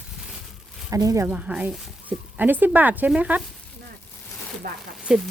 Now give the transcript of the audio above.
อันนี้เดี๋ยวมาให้10อันนี้10 บาทใช่ไหมครับ 10 บาทครับ 10